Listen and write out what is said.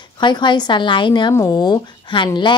ค่อยๆสไลด์เนื้อหมู หั่นแล่